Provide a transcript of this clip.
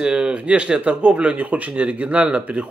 Внешняя торговля у них очень оригинально.